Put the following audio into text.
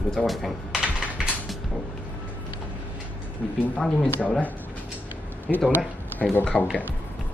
會周圍拼。好，而變單點嘅時候咧，呢度咧係個扣嘅。